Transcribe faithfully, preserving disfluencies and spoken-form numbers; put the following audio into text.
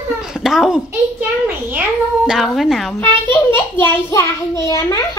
Đâu? Y chang mẹ luôn. Đâu cái nào? Hai cái nét dài dài này là má.